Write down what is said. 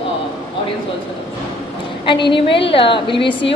Audience also. And Inimel, will we see you?